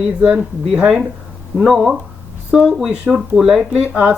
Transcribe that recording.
Reason behind know, so we should politely ask.